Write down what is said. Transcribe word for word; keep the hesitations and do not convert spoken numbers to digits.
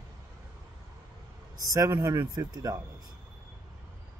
seven hundred fifty dollars.